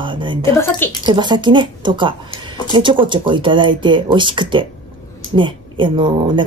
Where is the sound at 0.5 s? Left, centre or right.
Centre.